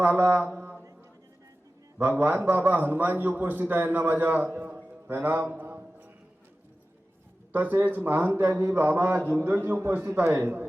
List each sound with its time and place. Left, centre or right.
0.0 s a man's voice: right
2.0 s a man's voice: right
5.0 s a sound: right
7.5 s a man's voice: right
9.6 s a man's voice: right
9.9 s a man's voice: right